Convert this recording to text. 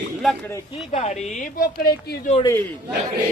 लकड़े की गाड़ी, बोकड़े की जोड़ी.